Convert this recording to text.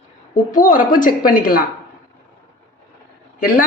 உப்பும் உரப்பும் செக் பண்ணிக்கலாம். எல்லா.